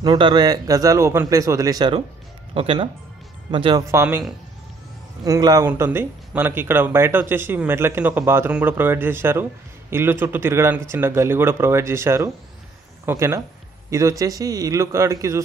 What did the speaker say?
160 గజాలు open place వదిలేశారు. ఓకేనా? మంచిగా ఫార్మింగ్ లాగా ఉంటుంది. మనకి ఇక్కడ బయట వచ్చేసి మెట్ల కింద ఒక బాత్రూమ్ కూడా ప్రొవైడ్ చేశారు. ఇల్లు చుట్టూ తిరగడానికి చిన్న గల్లీ కూడా ప్రొవైడ్ చేశారు. ఓకేనా? ఇది వచ్చేసి ఇల్లు కాడికి.